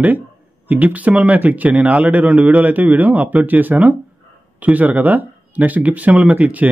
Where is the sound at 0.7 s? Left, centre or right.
Right.